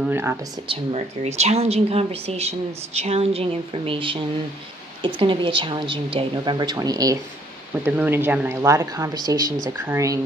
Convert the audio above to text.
Opposite to Mercury. Challenging conversations, challenging information. It's going to be a challenging day, November 28th, with the moon in Gemini. A lot of conversations occurring.